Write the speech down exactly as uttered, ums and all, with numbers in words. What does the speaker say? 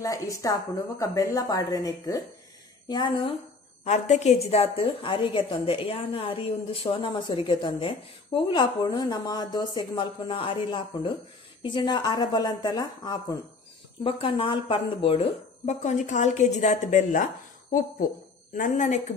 ಇಷ್ಟ ಆಪುಂಡು. ಬೊಕ್ಕ ಬೆಲ್ಲ ಪಾಡ್ರೆ ನೆಕ್ ಯಾನು ಅರ್ಧ ಕೆಜಿ ದಾತ್ ಅರಿಗೆ ತೊಂದೆ. ಯಾನು ಅರಿ ಒಂದು ಸೋನಾ ಮಸೂರಿಗೆ ತೊಂದೆ. ಒವ್ಲು ಆಪುಂಡು ನಮ್ಮ ದೋಸೆಗೆ ಮಲ್ಪುನ ಅರಿಲ ಆಪುಂಡು, ಇಜನ ಅರಬಲಂತಲ ಆಪುಂಡು. ಬೊಕ್ಕ ನಾಲ್ ಪರ್ಂದ್ ಬೋಡು. ಬೊಕ್ಕ ಒಂಜಿ ಕಾಲ್ ಕೆಜಿ ದಾತ್ ಬೆಲ್ಲ, ಉಪ್ಪು. ನನ್ನ ನೆಕ್.